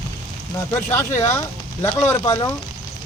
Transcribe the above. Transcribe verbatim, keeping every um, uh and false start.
నా పేరు శేషయ్య, లెక్కలవారిపాలెం.